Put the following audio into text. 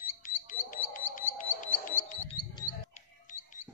(no speech)